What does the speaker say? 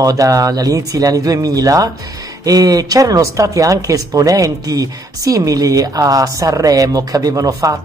Dall'inizio degli anni 2000 e c'erano stati anche esponenti simili a Sanremo che avevano fatto.